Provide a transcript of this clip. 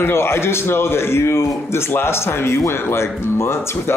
I don't know. I just know that you, this last time you went like months without.